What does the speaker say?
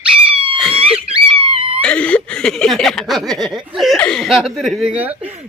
பார்த்துருப்பீங்க.